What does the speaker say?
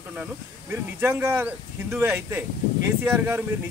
మీరు నిజంగా హిందువే అయితే కేసీఆర్ గారు మీరు.